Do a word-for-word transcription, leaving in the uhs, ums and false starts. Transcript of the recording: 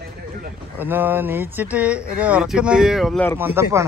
ഒന്ന് നീച്ചിട്ട് ഒരു ഉറക്കുന്ന മന്ദപ്പാണ്.